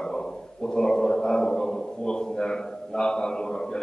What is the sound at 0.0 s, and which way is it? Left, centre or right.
A man's voice, centre.